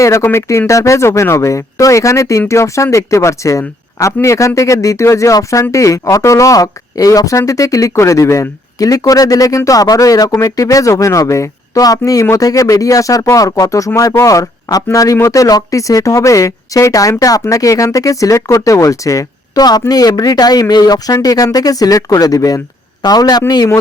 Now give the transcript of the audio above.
এরকম একটি interface open হবে। তো এখানে তিনটি অপশান দেখতে পাচ্ছেন। আপনি এখান থেকে দ্বিতীয় যে অপশানটি অটো লক, এই অপশানটিতে ক্লিক করে দিবেন। ক্লিক করে দিলে কিন্তু আবারও এরকম একটি পেজ ওপেন হবে। তো আপনি ইমো থেকে বেরিয়ে আসার পর কত সময় পর আপনার ইমোতে লকটি সেট হবে সেই টাইমটা আপনাকে এখান থেকে সিলেক্ট করতে বলছে। তো আপনি এভরি টাইম এই অপশানটি এখান থেকে সিলেক্ট করে দিবেন, তাহলে আপনি ইমো